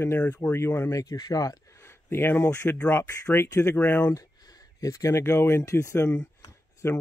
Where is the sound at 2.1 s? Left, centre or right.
Left.